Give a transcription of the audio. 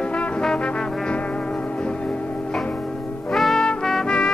(no speech)